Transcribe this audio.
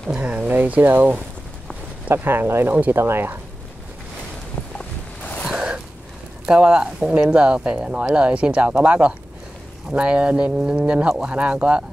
Hàng đây chứ đâu. Chắc hàng ở đây nó cũng chỉ tầm này à. Các bác ạ, cũng đến giờ phải nói lời xin chào các bác rồi. Hôm nay lên Nhân Hậu Hà Nam các bác.